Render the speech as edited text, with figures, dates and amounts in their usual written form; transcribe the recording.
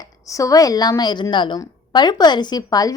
சுவை இல்லாமல் இருந்தாலும் பழுப்பு அரிசி.